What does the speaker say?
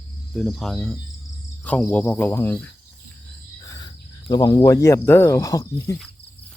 เดินผ่านนะ ข้องวัวบอกระวัง ระวังวัวเหยียบเด้อบอกนี้